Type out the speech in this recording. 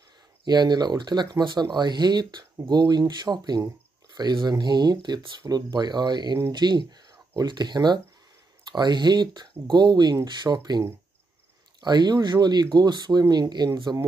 يعني لو قلت لك مثلا I hate going shopping، فإذا hate it's followed by ing. قلت هنا I hate going shopping. I usually go swimming in the